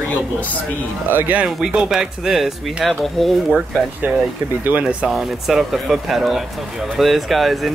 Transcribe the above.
Variable speed. Again, we go back to this. We have a whole workbench there that you could be doing this on and set up the foot pedal. But this guy is in.